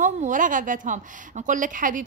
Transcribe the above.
ورغباتهم. نقول لك حبيبتي.